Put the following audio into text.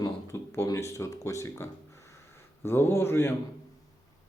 Тут повністю откосика заложуємо.